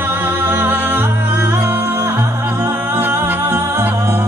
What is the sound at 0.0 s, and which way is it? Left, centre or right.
Music, right.